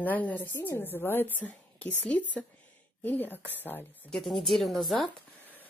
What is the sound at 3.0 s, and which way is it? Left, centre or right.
Speech, left.